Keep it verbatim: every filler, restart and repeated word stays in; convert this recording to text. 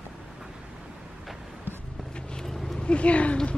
Yeah.